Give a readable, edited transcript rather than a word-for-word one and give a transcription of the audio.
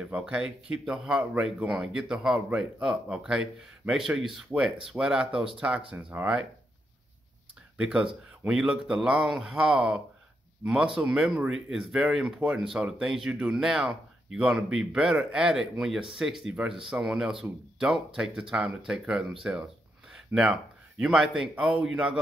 Okay? Keep the heart rate going. Get the heart rate up, okay? Make sure you sweat. Sweat out those toxins, all right? Because when you look at the long haul, muscle memory is very important. So the things you do now, you're going to be better at it when you're 60 versus someone else who don't take the time to take care of themselves. Now, you might think, oh, you know, I go